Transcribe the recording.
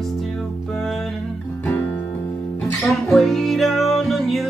Still burning. If I'm way down on your